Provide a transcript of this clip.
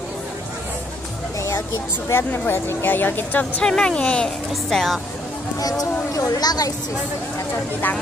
네, 여기 주변을 보여드릴게요. 여기 좀 철망에 했어요. 네, 저기 올라갈 수 있어요. 저기.